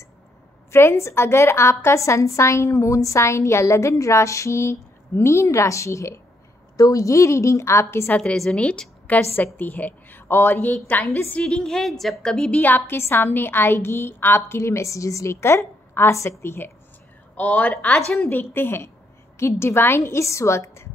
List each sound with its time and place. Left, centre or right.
0.7 s a woman's voice: left
6.8 s a woman's voice: left
8.4 s a woman's voice: centre
11.4 s a woman's voice: centre
12.4 s a woman's voice: left
12.7 s a woman's voice: left
15.4 s a woman's voice: left
17.4 s a woman's voice: left
18.3 s a woman's voice: left
20.1 s a woman's voice: left